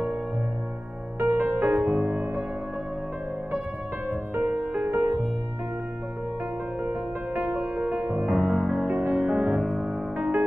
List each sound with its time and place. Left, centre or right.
1.2 s music: right
4.4 s music: centre
4.8 s music: right
6.8 s music: right
8.3 s music: centre
8.8 s music: centre
9.1 s music: centre